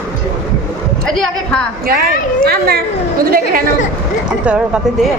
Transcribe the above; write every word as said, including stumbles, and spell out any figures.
এদি আগে খা। আর না, ওদের কেন? তাতে দে।